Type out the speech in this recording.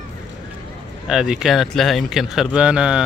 هذه كانت لها يمكن خربانة.